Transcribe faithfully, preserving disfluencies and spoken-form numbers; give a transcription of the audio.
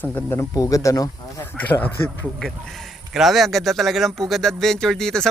Ang ganda ng pugad, ano? Grabe pugad. Grabe, ang ganda talaga ng pugad adventure dito sa